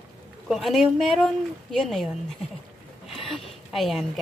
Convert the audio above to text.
Kung ano yung meron, yun na yun. Ayan.